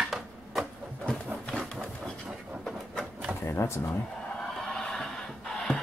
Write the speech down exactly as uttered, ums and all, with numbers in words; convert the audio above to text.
Okay, that's annoying.